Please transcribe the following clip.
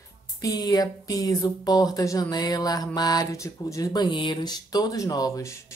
Pia, piso, porta, janela, armário de banheiros, todos novos.